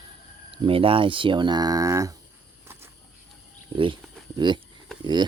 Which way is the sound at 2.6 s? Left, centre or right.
Centre.